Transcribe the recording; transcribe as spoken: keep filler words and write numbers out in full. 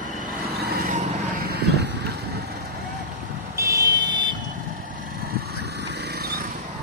(no speech)